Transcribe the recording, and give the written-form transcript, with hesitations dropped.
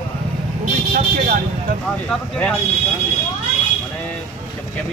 वो भी सबके गाड़ी में, सबके गाड़ी में। माने।